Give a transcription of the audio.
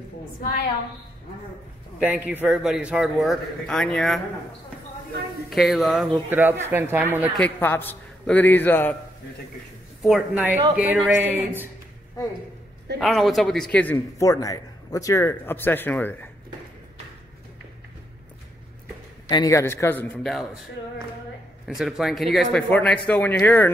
Smile. Thank you for everybody's hard work. Anya, Kayla hooked it up, spent time on the cake pops. Look at these Fortnite Gatorades. I don't know what's up with these kids in Fortnite. What's your obsession with it? And he got his cousin from Dallas. Instead of playing, can you guys play Fortnite still when you're here? Or